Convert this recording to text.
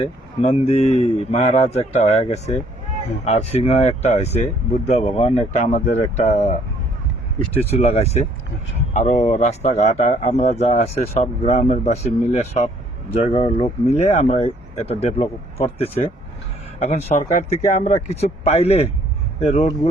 নন্দী মহারাজ একটা হয়ে গেছে, আর সিংহ একটা হয়েছে, বুদ্ধ ভগবান একটা আমাদের একটা স্ট্যাচু লাগাইছে। আরো রাস্তাঘাট আমরা যা আছে সব গ্রামের বাসী মিলে, সব জায়গার লোক মিলে আমরা এটা ডেভেলপ করতেছে। এখন সরকার থেকে আমরা কিছু পাইলে এই রোডগুলো।